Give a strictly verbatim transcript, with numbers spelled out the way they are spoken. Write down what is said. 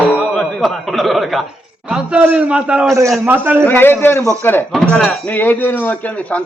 కంచాలు మా తలవాటు కాదు, మా తల నువ్వు ఏ దేవుని మొక్కలే, నువ్వు ఏ దేవుని మొక్కలే. నీ.